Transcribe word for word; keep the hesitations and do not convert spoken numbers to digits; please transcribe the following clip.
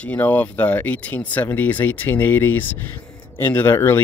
You know, of the eighteen seventies, eighteen eighties, into the early